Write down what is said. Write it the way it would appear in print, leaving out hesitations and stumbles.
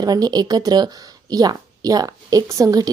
सर्वांनी एकत्र या या एक संघटित.